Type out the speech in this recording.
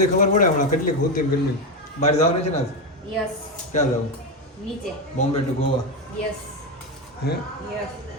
ખબર પડે હમણાં કેટલીક હોતી ને કેટલી બહાર જવાનું છે ને આજ? યસ. ક્યાં જવું? નીચે. Bombay to Goa? Yes. હે? યસ.